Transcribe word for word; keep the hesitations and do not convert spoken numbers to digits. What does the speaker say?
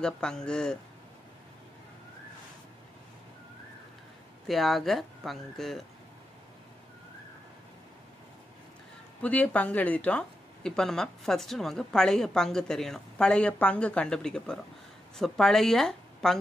பங்கு, தியாக பங்கு. புதிய பங்கு எழுதிட்டோம். இப்போ நம்ம ஃபஸ்ட்டு நமக்கு பழைய பங்கு தெரியணும். பழைய பங்கு கண்டுபிடிக்க போகிறோம். ஸோ பழைய பங்கு.